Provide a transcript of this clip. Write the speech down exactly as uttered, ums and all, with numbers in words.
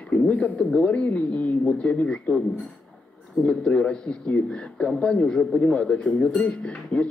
И мы как-то говорили, и вот я вижу, что некоторые российские компании уже понимают, о чем идет речь. Есть.